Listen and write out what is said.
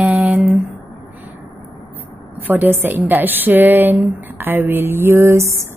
And for the cell induction, I will use